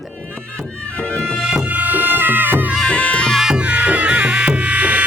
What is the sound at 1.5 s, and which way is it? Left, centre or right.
Music, right.